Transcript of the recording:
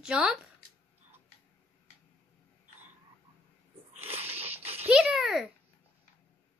Jump. Peter!